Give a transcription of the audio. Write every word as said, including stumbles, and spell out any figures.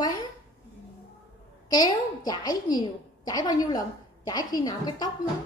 Quá kéo chải nhiều, chải bao nhiêu lần? Chải khi nào cái tóc nó.